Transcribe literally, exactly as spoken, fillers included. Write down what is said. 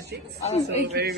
So very.